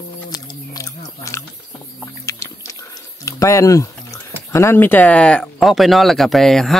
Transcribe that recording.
ໄປອັນນັ້ນມີແຕ່ອອກໄປນອກແລ້ວກໍໄປຫ